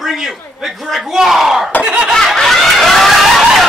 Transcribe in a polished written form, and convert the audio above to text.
Bring you the Gregoire!